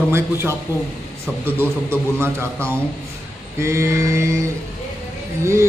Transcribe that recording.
मैं कुछ आपको दो शब्द बोलना चाहता हूँ कि ये।